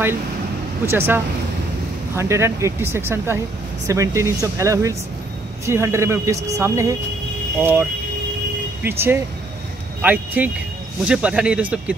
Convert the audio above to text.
कुछ ऐसा 180 सेक्शन का है, 17 inch of alloy wheels, 300 mm disc सामने है और पीछे I think मुझे पता नहीं दोस्तों।